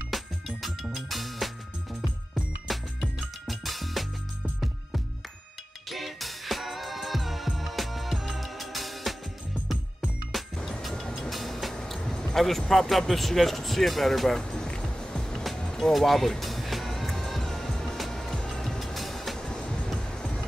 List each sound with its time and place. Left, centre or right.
0.1 s music: centre
2.7 s music: centre
5.9 s music: centre
10.3 s music: centre
10.8 s vehicle: centre
11.1 s train: centre
12.0 s music: centre
12.4 s speech: centre
15.5 s vehicle: centre
15.9 s music: centre
18.9 s train: centre
19.4 s train: centre